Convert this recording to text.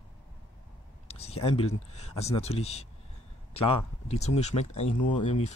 Sich einbilden. Also natürlich, klar, die Zunge schmeckt eigentlich nur irgendwie.